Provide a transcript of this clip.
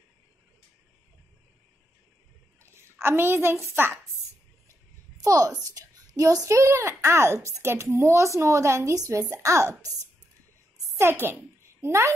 Amazing facts. First, the Australian Alps get more snow than the Swiss Alps. Second, 9